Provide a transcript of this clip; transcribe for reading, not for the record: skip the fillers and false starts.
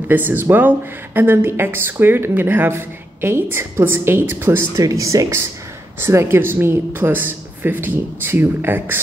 This as well. And then the x squared, I'm going to have 8 plus 8 plus 36. So that gives me plus 52x.